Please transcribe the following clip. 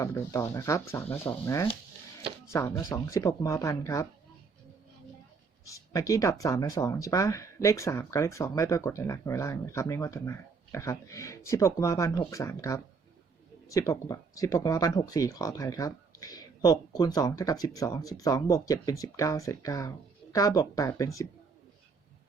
มาดูต่อนะครับ3และ2นะ3และ2 16กุมภาพันธ์ครับ เมื่อกี้ดับ3และ2ใช่ปะเลข3กับเลข2ไม่ปรากฏในหลักหน่วยล่างนะครับในงวดถัดมานะครับ16กุมภาพันธ์63ครับ16กุมภาพันธ์64ขออภัยครับ6คูณ2เท่ากับ12 12บวก7เป็น19ใส่9 9บวก8เป็น